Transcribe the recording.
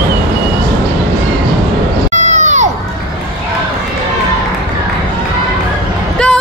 Go,